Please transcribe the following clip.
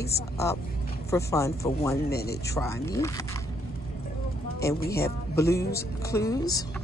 Up for fun for 1 minute. Try me. And we have Blue's Clues.